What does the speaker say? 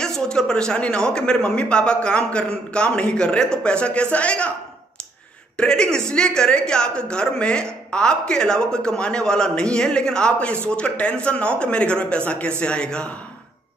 सोचकर परेशानी ना हो कि मेरे मम्मी पापा काम नहीं कर रहे तो पैसा कैसे आएगा। ट्रेडिंग इसलिए करें कि आपके घर में आपके अलावा कोई कमाने वाला नहीं है, लेकिन आपको ये सोचकर टेंशन ना हो कि मेरे घर में पैसा कैसे आएगा।